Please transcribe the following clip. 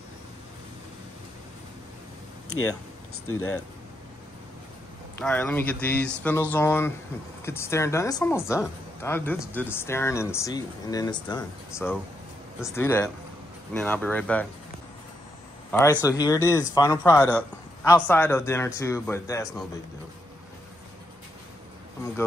Yeah, let's do that. All right, let me get these spindles on, get the steering done. It's almost done. All I do is do the steering and the seat, and then it's done. So let's do that, and then I'll be right back. All right, so here it is, final product. Outside of dinner too, but that's no big deal. I'm gonna go.